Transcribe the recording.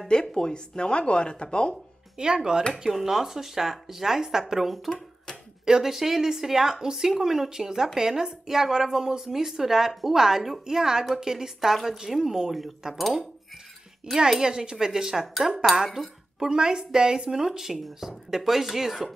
depois, não agora, tá bom? E agora que o nosso chá já está pronto, eu deixei ele esfriar uns 5 minutinhos apenas e agora vamos misturar o alho e a água que ele estava de molho, tá bom? E aí a gente vai deixar tampado por mais 10 minutinhos. Depois disso,